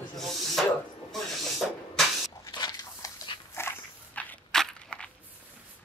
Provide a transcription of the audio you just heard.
Spokojnie.